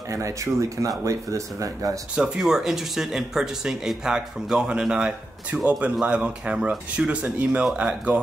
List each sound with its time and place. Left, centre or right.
0.1 s speech: right
2.1 s speech: centre